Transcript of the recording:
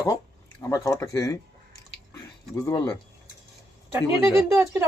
দেখো আমরা খাবারটা খেয়ে নিই, বুঝতে পারলে? চাটনিটা কিন্তু আজকে।